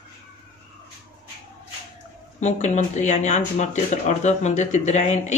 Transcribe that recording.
ممكن يعني عندي منطقة الارداف، منطقة الدراعين.